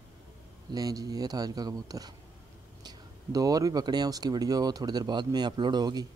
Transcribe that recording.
लें जी, ये था आज का कबूतर। दो और भी पकड़े हैं, उसकी वीडियो थोड़ी देर बाद में अपलोड होगी।